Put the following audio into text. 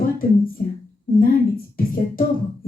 Відбуватимуться навіть після того,